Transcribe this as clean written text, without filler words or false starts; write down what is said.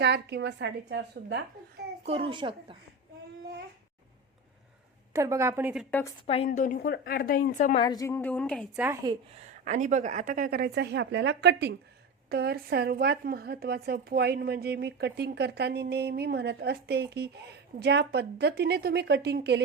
4 किंवा 4.5 सुद्धा करू शकता. तर बघा, आपण इथे टक्स पाईन दोन्हीकडून अर्धा इंच मार्जिन देऊन घ्यायचं आहे. आणि बघा, आता काय करायचं आहे आपल्याला कटिंग. तर सर्वात महत्त्वाचं पॉईंट म्हणजे मी कटिंग करताना नेहमी म्हणत असते की ज्या पद्धतीने तुम्ही कटिंग केले.